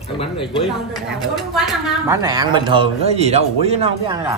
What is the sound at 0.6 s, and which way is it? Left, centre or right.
A woman's voice, centre.